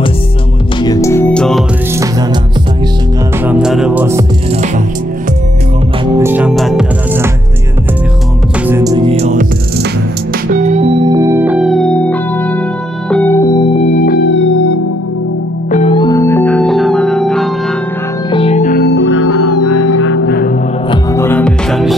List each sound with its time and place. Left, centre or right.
0.8 s music: centre
3.4 s music: centre
6.1 s music: centre
8.6 s music: centre
10.5 s music: right; by 13.7 s centre
14.0 s music: left
15.7 s music: left; by 17.5 s centre
18.3 s music: left
20.9 s music: centre